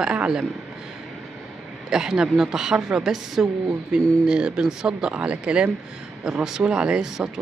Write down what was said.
أعلم. إحنا بنتحرى بس وبنصدق على كلام الرسول عليه الصلاة.